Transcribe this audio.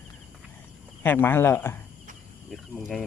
แหกมันแล้ว เบ็ดมึงไง